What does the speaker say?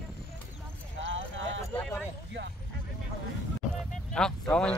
เอา ลองมา